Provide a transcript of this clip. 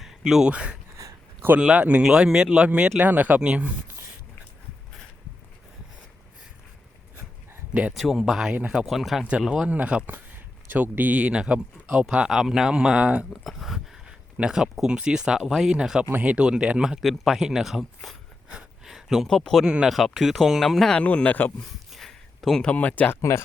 ลูก คนละ100 เมตร100 เมตรแล้วนะครับนี่ แดดช่วงบ่ายนะครับ ค่อนข้างจะร้อนนะครับ โชคดีนะครับ เอาผ้าอาบน้ำมานะครับคุมศีรษะไว้นะครับ ไม่ให้โดนแดดมากเกินไปนะครับ หลวงพ่อพลนะครับ ถือธงน้ำหน้านุ่นนะครับ ธงธรรมจักรนะครับ